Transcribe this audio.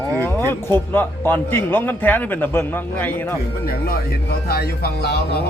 คุบเนาะ ตอนกิ้งลงกันแท้นี่เป็นตาเบิ่งเนาะ ไงเนาะ ถือมันหยังเนาะ เห็นเขาถ่ายอยู่ฝั่งลาวเนาะ เ